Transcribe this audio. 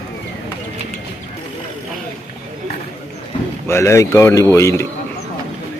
വല വയ്ക്കാൻ വേണ്ടി പോയിട്ടുണ്ട്.